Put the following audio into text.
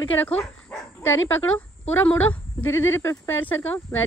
के रखो, टहनी पकड़ो, पूरा मुड़ो, धीरे धीरे पैर सरकाओ।